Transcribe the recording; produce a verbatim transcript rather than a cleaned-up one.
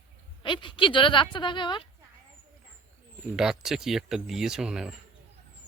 এই কি জোরে যাচ্ছে দেখো এবার। ডাকছে, কি একটা দিয়েছে মনে হয়।